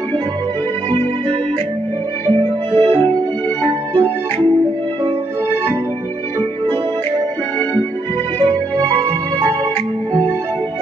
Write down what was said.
(no speech)